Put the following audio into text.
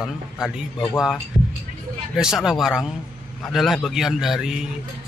Tadi bahwa Desa Lawarang adalah bagian dari